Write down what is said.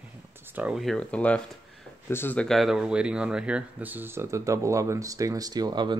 Let's start over here with the left. This is the guy that we're waiting on right here. This is the double oven, stainless steel oven.